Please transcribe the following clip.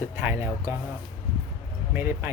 สุดท้ายแล้วก็ ไม่ได้ไป